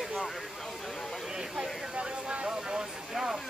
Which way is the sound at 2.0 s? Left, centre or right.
Right.